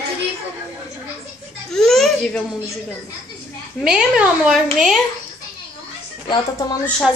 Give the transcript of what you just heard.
Incrível Mundo de Gumball. Me, meu amor, me. E ela tá tomando chá.